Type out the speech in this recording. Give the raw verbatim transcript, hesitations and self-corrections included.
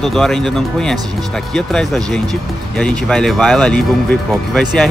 Dodora ainda não conhece, a gente tá aqui atrás da gente e a gente vai levar ela ali, vamos ver qual que vai ser a